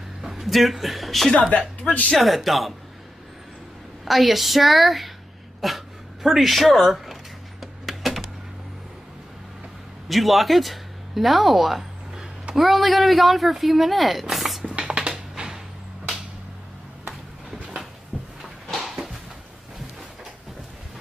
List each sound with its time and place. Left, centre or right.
0.2 s speech: centre
1.8 s speech: left
2.1 s speech: centre
4.0 s speech: centre
7.6 s a sound: centre
10.0 s speech: centre
14.3 s music: centre
14.8 s typing: right
18.1 s drawer open or close: centre
18.8 s a sound: centre